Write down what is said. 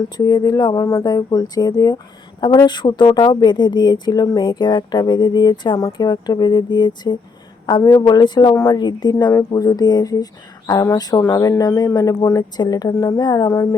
ছুঁয়ে দিল, আমার মাথায় ফুল ছুঁয়ে দিও। তারপরে সুতোটাও বেঁধে দিয়েছিল, মেয়েকেও একটা বেঁধে দিয়েছে, আমাকেও একটা বেঁধে দিয়েছে। আমিও বলেছিলাম আমার ঋদ্ধির নামে পুজো দিয়ে আসিস, আর আমার সোনাবের নামে, মানে বোনের ছেলেটার নামে, আর আমার।